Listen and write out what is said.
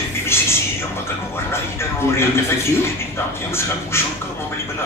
BBCC yang bakal mewarnai dan memeriahkan lagi Bukit Bintang yang selaku syurga membeli belah.